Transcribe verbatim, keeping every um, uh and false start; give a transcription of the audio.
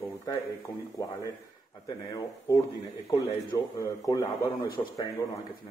Torta e con il quale Ateneo, Ordine e Collegio eh, collaborano e sostengono anche finanziariamente.